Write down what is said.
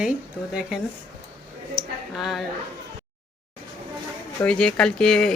তো দেখেন, আর তো এই যে কালকে।